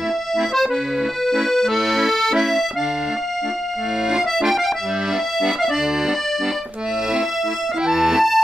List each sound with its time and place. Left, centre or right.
1.7 s accordion: centre
4.1 s accordion: right
7.8 s accordion: right